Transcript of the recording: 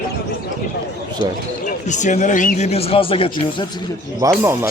Güzel. İsteyenlere hindiğimiz gaz da getiriyoruz. Hepsini getiriyoruz. Var mı onlar?